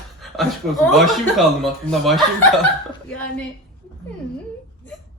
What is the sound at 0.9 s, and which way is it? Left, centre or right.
A woman's voice, centre.